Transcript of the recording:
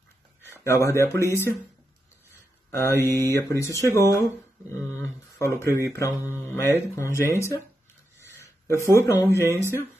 Eu aguardei a polícia. Aí a polícia chegou, falou pra eu ir pra um médico, uma urgência. Eu fui pra uma urgência.